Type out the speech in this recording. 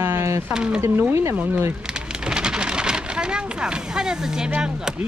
Sâm trên núi nè mọi người. 산양삼, 산에서 재배한 거.